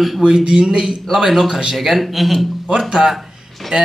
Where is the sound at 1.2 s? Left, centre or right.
Centre.